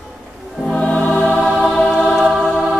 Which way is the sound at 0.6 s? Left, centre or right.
Centre.